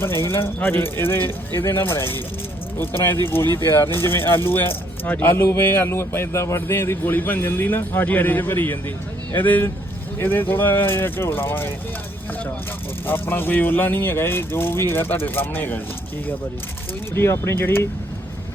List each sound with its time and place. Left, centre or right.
0.0 s a man's voice: left
13.1 s a man's voice: left
17.2 s a man's voice: left